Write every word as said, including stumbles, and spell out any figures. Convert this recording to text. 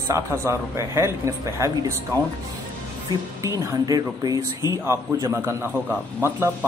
सात हज़ार रुपये है, लेकिन इस पर heavy discount fifteen hundred rupees ही आपको जमा करना होगा। मतलब।